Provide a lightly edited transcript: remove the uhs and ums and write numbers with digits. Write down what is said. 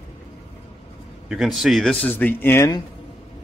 You can see this is the in.